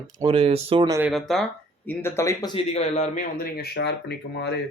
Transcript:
ஒரு சூழ்நிலையில தான் இந்த தலைப்பு செய்திகள் எல்லாருமே வந்து நீங்கள் ஷேர் பண்ணிக்குமாறு.